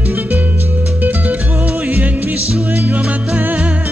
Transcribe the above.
Voy en mi sueño a matar.